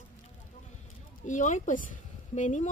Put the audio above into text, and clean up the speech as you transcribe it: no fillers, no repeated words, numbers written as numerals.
Y hoy pues venimos.